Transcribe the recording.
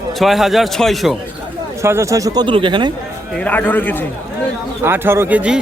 6600। 6600 কতটুকু এখানে? 18 KG. 18 KG.